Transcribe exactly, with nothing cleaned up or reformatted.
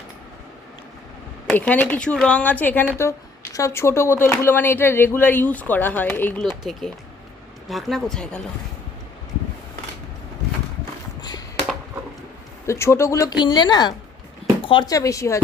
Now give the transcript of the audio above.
এখানে কিছু রং আছে, এখানে তো সব ছোট বোতলগুলো, মানে এটা রেগুলার ইউজ করা হয় এইগুলোর থেকে। ঢাকনা কোথায় গেল? তো ছোটোগুলো কিনলে না খরচা বেশি হয়।